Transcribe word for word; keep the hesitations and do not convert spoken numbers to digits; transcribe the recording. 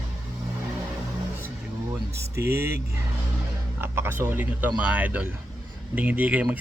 So, yun, stig. Napaka-solid nito, mga idol. Hindi hindi kayo mag